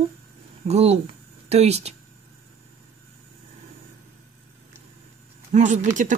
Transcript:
Glue. То есть, может быть, это